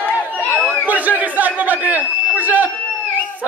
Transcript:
Murshid, side में बैठे हैं। मुर्शिद।